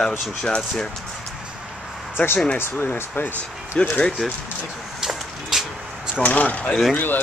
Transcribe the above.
Establishing shots here. It's actually a nice, really nice place. You look great, dude. What's going on? I didn't realize.